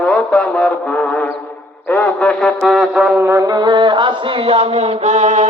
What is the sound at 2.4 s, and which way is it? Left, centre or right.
Music, centre.